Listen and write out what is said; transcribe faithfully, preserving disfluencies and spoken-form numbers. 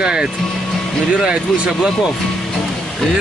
Набирает выше облаков.